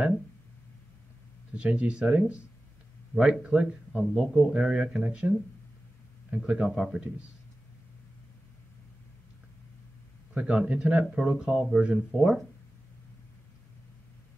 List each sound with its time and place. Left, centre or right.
1.6 s speech: centre
6.3 s speech: centre
6.7 s speech: centre
10.3 s speech: centre